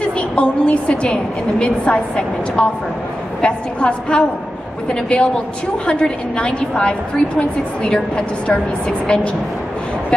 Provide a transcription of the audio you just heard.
Is the only sedan in the mid-size segment to offer best-in-class power with an available 295 3.6-liter Pentastar V6 engine.